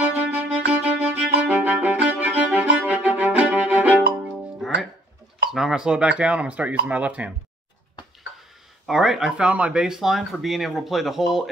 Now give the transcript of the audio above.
All right, so now I'm gonna slow it back down. I'm gonna start using my left hand. All right, I found my bass line for being able to play the whole